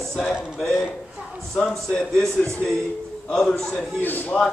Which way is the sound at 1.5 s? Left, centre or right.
Centre.